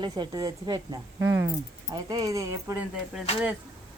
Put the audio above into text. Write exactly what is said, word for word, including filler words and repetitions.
చెట్టు తెచ్చి పెట్టిన. ఉమ్. అయితే ఇది ఎప్పుడు ఇంత ఎప్పుడు ఇంత తెచ్చి.